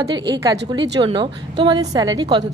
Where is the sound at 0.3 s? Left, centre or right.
Centre.